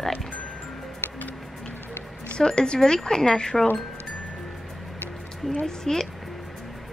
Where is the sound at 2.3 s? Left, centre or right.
Left.